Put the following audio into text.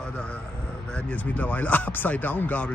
Da werden jetzt mittlerweile Upside-Down-Gabeln.